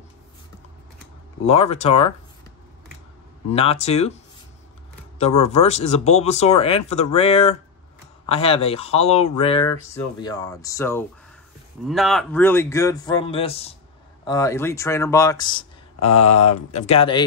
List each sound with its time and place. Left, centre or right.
1.4 s speech: centre
3.5 s speech: centre
5.2 s speech: centre